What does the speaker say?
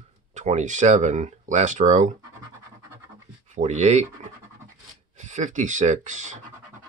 27, last row, 48, 56,